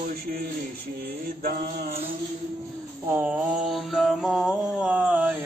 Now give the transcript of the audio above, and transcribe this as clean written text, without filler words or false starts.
Shri Siddhanam. Om Namo.